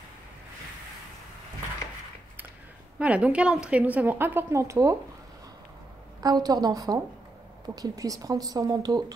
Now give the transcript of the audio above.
Voilà, donc à l'entrée, nous avons un porte-manteau à hauteur d'enfant pour qu'il puisse prendre son manteau.